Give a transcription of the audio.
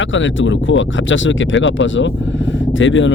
닦아낼 때도 그렇고 갑작스럽게 배가 아파서 대변을.